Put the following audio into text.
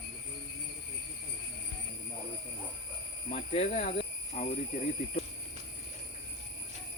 മറ്റേത് അത് ആ ഒരു ചെറിയ തിട്ട.